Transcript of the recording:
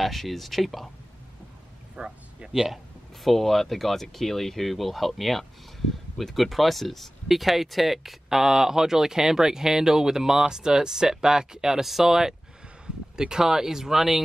Cash is cheaper. For us, yeah. Yeah, for the guys at Keeley who will help me out with good prices. BKTech hydraulic handbrake handle with a master set back out of sight. The car is running.